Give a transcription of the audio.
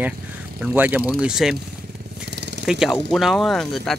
Mình quay cho mọi người xem. Cái chậu của nó người ta.